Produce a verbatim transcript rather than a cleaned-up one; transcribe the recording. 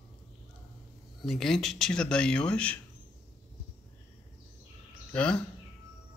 Ninguém te tira daí hoje? Hã?